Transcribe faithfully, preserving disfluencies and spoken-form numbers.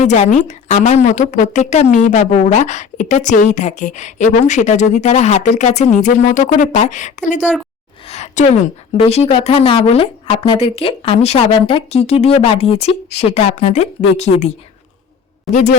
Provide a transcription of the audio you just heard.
জানি আমার মতো প্রত্যেকটা মেয়ে বা বউরা এটা চেয়েই থাকে এবং সেটা যদি তারা হাতের কাছে নিজের মতো করে পায় তাহলে তো আর। চলুন বেশি কথা না বলে আপনাদেরকে আমি সাবানটা কি কি দিয়ে বানিয়েছি সেটা আপনাদের দেখিয়ে দিই। আগে যে।